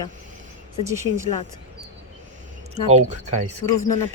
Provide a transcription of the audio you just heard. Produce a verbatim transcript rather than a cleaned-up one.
Za dziesięć lat. Na, Oak Cask. Równo na.